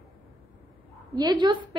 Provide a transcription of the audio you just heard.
ये जो